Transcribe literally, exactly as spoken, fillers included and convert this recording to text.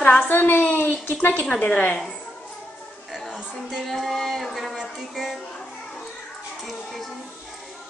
Ration कितना कितना दे रहे हैं? राशन दे रहा है गर्भवती के तीन के जी।